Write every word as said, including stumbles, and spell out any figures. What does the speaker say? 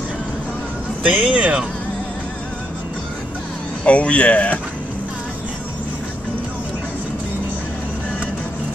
Damn. Oh yeah.